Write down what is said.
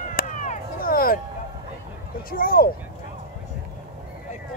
Come on. Control.